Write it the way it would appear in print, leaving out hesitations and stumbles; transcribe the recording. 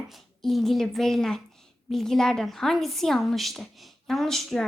ilgili verilen bilgilerden hangisi yanlıştır? Yanlış diyor.